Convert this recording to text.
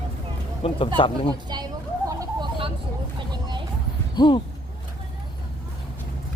มันสั่นๆหนึ่ง ใจว่าคนที่กลัวความสูงเป็นยังไง